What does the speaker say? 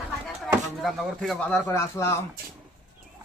আমরা বিধাননগর থেকে বাজার করে আসলাম।